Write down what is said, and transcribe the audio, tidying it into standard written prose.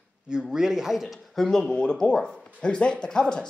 You really hate it. Whom the Lord abhorreth. Who's that? The covetous.